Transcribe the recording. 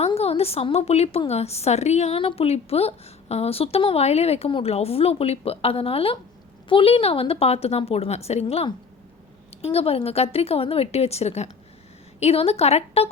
மாங்காய் வந்து செம்ம புளிப்புங்க, சரியான புளிப்பு. சுத்தமாக வாயிலே வைக்க முடியல, அவ்வளோ புளிப்பு. அதனால் புளி நான் வந்து பார்த்து தான் போடுவேன், சரிங்களா? இங்கே பாருங்கள், கத்திரிக்காய் வந்து வெட்டி வச்சுருக்கேன். இது வந்து கரெக்டாக.